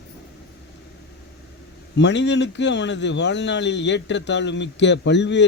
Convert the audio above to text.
மனிதனுக்கு அவனது வாழ்நாளில் ஏற்றத்தாழ்வு மிக்க பல்வேறு.